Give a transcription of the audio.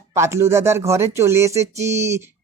পাতলু দাদার ঘরে চলে এসেছি।